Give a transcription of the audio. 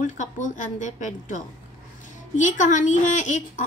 Couple and their pet dog. ये कहानी है एक